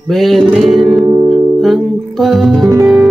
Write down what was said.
Belén, Kampala.